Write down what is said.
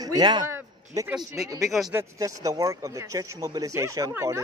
We love Because that's the work of the Church Mobilization.